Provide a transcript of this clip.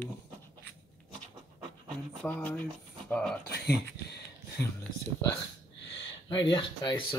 and 5, 3. Let's do 5. Alright, yeah, guys. So.